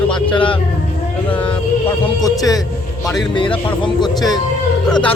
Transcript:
বাচ্চারা পারফর্ম করছে, বাড়ির মেয়েরা পারফর্ম করছে, দারুণ।